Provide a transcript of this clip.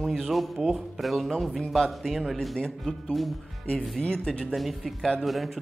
Um isopor para ela não vir batendo ali dentro do tubo, evita de danificar durante o